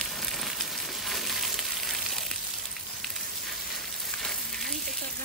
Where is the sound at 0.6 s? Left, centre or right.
Centre.